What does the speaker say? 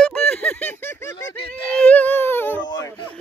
Look at that.